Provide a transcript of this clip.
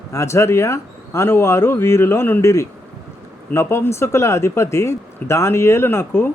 అజర్యా అనువారు వీరిలో నుండిరి. నపుంసకుల అధిపతి దానియేలునకు.